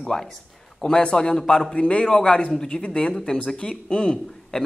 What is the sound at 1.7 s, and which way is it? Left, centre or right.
Speech, left.